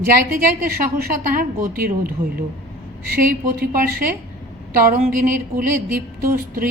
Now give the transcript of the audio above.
যাইতে যাইতে সহসা তাহার গতিরোধ হইল। সেই পথিপার্শ্বে তরঙ্গিনীর কূলে দীপ্ত স্ত্রী।